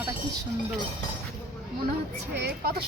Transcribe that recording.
কি সুন্দর মনে হচ্ছে, কত।